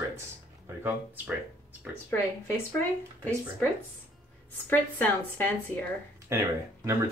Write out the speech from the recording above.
Spritz. What do you call it? Spray. Spritz. Spray. Face spray? Face spritz? Spritz sounds fancier. Anyway, number